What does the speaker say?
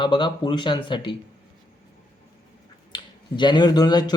हा बघा पुरुषांसाठी. जानेवारी 2024.